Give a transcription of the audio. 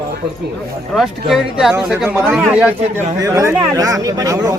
Trust કેવી રીતે આપી શકે? માલિક હયાત છે તેમ. કોને આલી?